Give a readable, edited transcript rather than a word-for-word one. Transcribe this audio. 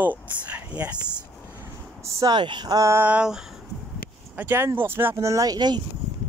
Yes. So, again, what's been happening lately?